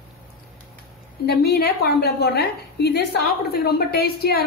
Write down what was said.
இந்த மீனை குழம்புல போடுறேன். இது சாப்பிட்றதுக்கு ரொம்ப டேஸ்டியா.